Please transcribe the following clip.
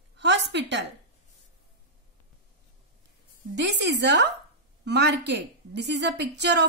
Hospital. This is a market. This is a picture of